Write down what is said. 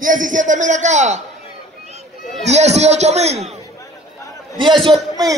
17,000 acá. 18,000. 18,000.